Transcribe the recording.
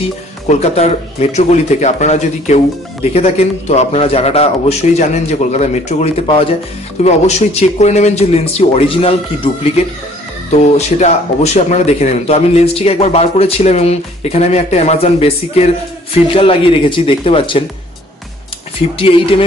কলকাতার মেট্রোগলি থেকে। আপনারা যদি কেউ দেখে থাকেন তো আপনারা জায়গাটা অবশ্যই জানেন যে কলকাতার মেট্রোগলিতে পাওয়া যায়। তবে অবশ্যই চেক করে নেবেন যে লেন্সটি অরিজিনাল কি ডুপ্লিকেট, তো সেটা অবশ্যই আপনারা দেখে নেবেন। তো আমি লেন্সটিকে একবার বার করেছিলাম এবং এখানে আমি একটা অ্যামাজন বেসিকের ফিল্টার লাগিয়ে রেখেছি, দেখতে পাচ্ছেন 58 mm।